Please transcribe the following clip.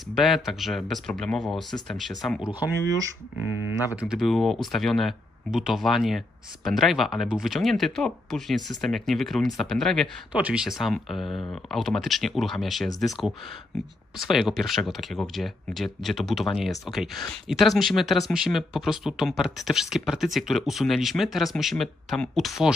B, także bezproblemowo system się sam uruchomił już. Nawet gdy było ustawione bootowanie z pendrive'a, ale był wyciągnięty, to później system, jak nie wykrył nic na pendrive'ie, to oczywiście sam automatycznie uruchamia się z dysku swojego pierwszego takiego, gdzie to bootowanie jest. Ok. I teraz musimy po prostu te wszystkie partycje, które usunęliśmy, teraz musimy tam utworzyć.